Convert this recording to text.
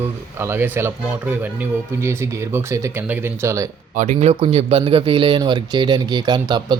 అలాగే self motor ఇవన్నీ open చేసి గేర్ బాక్స్ అయితే కిందకి దించాలి. స్టార్టింగ్లో కొంచెం ఇబ్బందిగా ఫీల్ అయ్యాను వర్క్ చేయడానికి, కానీ తప్పదు.